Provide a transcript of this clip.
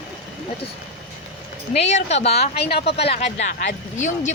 Ito, Mayor ka ba? Ay, nakapapalakad-lakad. Yung jeep.